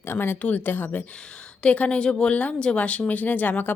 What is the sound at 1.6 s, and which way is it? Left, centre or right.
A woman's voice, left.